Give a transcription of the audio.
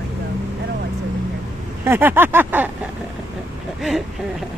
I don't like serving here.